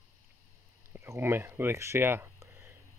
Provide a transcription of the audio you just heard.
Έχουμε δεξιά.